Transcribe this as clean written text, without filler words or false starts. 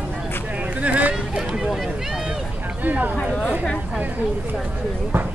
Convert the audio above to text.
You know, kind of that's how to start too.